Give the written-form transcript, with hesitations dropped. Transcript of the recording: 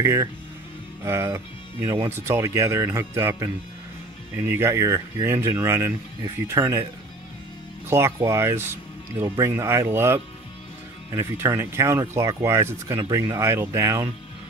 Here, you know, once it's all together and hooked up and you got your engine running, if you turn it clockwise, it'll bring the idle up, and if you turn it counterclockwise, it's going to bring the idle down.